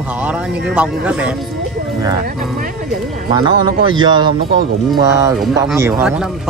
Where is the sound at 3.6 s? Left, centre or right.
Centre.